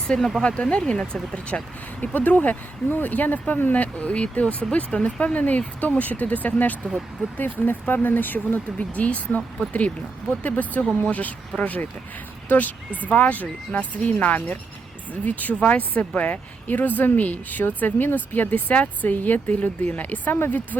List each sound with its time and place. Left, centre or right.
0.1 s speech: left